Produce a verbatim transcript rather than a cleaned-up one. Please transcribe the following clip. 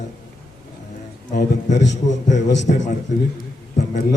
ನಾವು ಅದನ್ನು ತರಿಸ್ಕೊಳ್ಳುವಂಥ ವ್ಯವಸ್ಥೆ ಮಾಡ್ತೀವಿ. ತಮ್ಮೆಲ್ಲ.